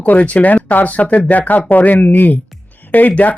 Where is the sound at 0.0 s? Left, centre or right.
Left.